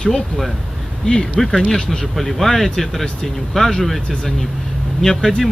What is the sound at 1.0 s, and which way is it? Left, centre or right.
Speech, centre.